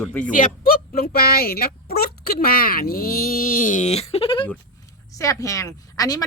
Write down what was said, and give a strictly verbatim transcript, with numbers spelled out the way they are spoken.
หยุดไม่อยู่ เสียบปุ๊บลงไปแล้วปรุดขึ้นมานี่ หยุด แซ่บแหงอันนี้มัน